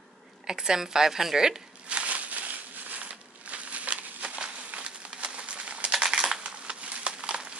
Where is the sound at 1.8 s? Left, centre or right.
Right.